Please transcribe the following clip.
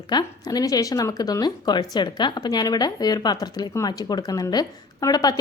അതിനുശേഷം നമുക്കിതൊന്ന് കുഴച്ചെടുക്കാം. അപ്പോൾ ഞാനിവിടെ ഈ ഒരു പാത്രത്തിലേക്ക് മാറ്റി കൊടുക്കുന്നുണ്ട്. നമ്മുടെ പത്തിരി.